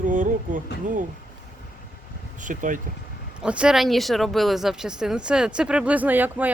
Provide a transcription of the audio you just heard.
Року, ну, считайте. Оце раніше робили запчастину. Це приблизно як моя.